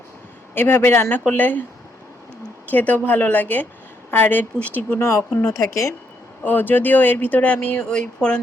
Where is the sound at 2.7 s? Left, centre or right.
Left.